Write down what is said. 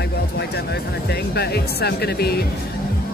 Worldwide demo kind of thing. But it's going to be.